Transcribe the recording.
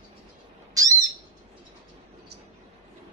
(no speech)